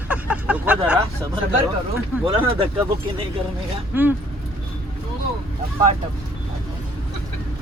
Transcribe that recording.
रुको जरा, सबर करो. बोला ना, धक्का बुक्की नहीं करने का. टपाटप.